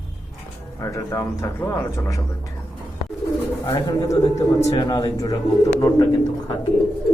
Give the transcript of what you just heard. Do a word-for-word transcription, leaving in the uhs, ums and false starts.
আর এটার দাম থাকলো আলোচনা সাপেক্ষে। আর এখন কিন্তু দেখতে পাচ্ছেন আরেক জোড়া কবুতর, নটটা কিন্তু খাকি।